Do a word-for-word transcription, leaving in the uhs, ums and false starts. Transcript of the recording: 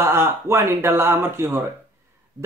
Waan indhala-aa markii hore.